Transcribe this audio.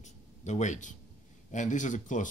The weight. And this is a close.